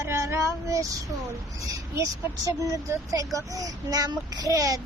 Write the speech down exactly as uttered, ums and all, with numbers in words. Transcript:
Kolorowy sól. Jest potrzebny do tego nam.